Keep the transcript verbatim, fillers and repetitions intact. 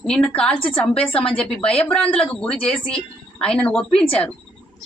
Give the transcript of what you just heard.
నిన్ను కాల్చి చంపేస్తామని చెప్పి భయభ్రాంతులకు గురి చేసి ఆయనను ఒప్పించారు.